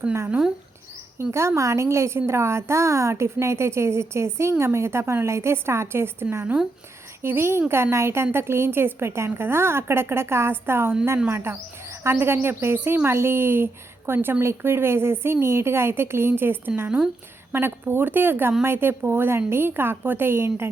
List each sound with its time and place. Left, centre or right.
0.3 s speech: centre
1.2 s a woman's voice: right